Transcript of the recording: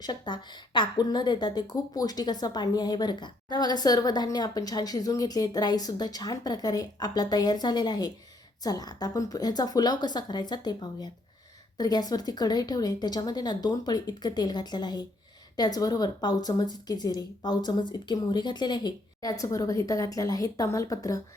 शकता, टाकून न देता ते खूप पौष्टिक असं पाणी आहे बरं का. आता बघा, सर्व धान्य आपण छान शिजून घेतले, राईससुद्धा छान प्रकारे आपला तयार झालेला आहे. चला आता आपण ह्याचा फुलाव कसा करायचा ते पाहूयात. तर गॅसवरती कढई ठेवले, त्याच्यामध्ये ना 2 पळी इतकं तेल घातलेलं आहे. त्याचबरोबर पाव चमच इतके जिरे, पाव चमच इतके मोहरी घातलेले आहे. त्याचबरोबर इथं घातलेलं आहे तमालपत्र.